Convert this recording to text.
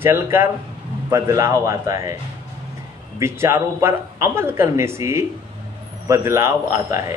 चलकर बदलाव आता है, विचारों पर अमल करने से बदलाव आता है।